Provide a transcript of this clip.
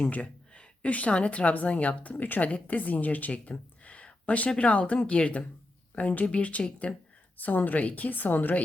3 tane trabzan yaptım. 3 adet de zincir çektim. Başa bir aldım, girdim. Önce bir çektim. Sonra 2, sonra